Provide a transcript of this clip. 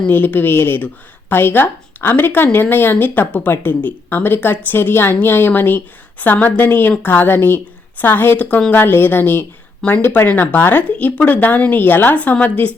నిలిపివేయలేదు. పైగా అమెరికా నిర్ణయాన్ని తప్పుపట్టింది. అమెరికా చర్య అన్యాయమని, సమర్థనీయం కాదని, సహేతుకంగా లేదని మండిపడిన భారత్ ఇప్పుడు దానిని ఎలా సమర్థిస్తుంది?